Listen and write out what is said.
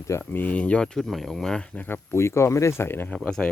จะมียอดชุดใหม่ออกมานะครับ ปุ๋ยก็ไม่ได้ใส่นะครับอาศัย